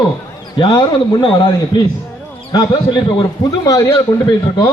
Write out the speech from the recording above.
யாரும் வந்து முன்ன வராதீங்க ப்ளீஸ். நான் அப்பதான் சொல்லியிருப்பேன், ஒரு புது மாதிரியா அதை கொண்டு போயிட்டு இருக்கோம்.